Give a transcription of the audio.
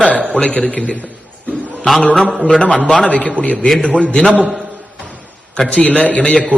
உழைக்க இருக்கின்றீர்கள். நாங்களும் உங்களிடம் அன்பான வைக்கக்கூடிய வேண்டுகோள், தினமும் கட்சியில இணைய.